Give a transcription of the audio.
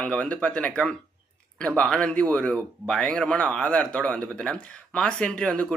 அங்கே வந்து பார்த்தீங்கன்னாக்கா நம்ம ஆனந்தி ஒரு பயங்கரமான ஆதாரத்தோட வந்து பார்த்தீங்கன்னா மாஸ் என்ட்ரி வந்து.